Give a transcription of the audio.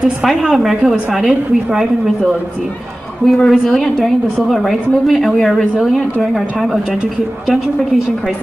Despite how America was founded, we thrive in resiliency. We were resilient during the Civil Rights Movement, and we are resilient during our time of gentrification crisis.